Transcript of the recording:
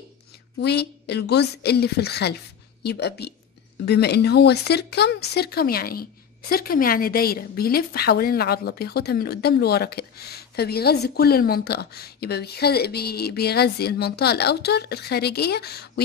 والجزء اللي في الخلف. يبقى بما ان هو circum، circum يعني إيه؟ circum يعني دايرة، بيلف حوالين العضلة، بياخدها من قدام لورا كده، فبيغذي كل المنطقة. يبقى بيغذي المنطقة ال outer الخارجية.